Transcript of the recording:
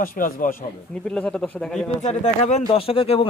মাস plus বয়স হবে। Nipple সাইডটা দর্শক দেখা নিপিল চারটে দেখাবেন দর্শককে এবং।